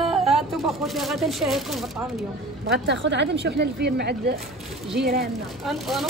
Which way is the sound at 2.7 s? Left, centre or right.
Right.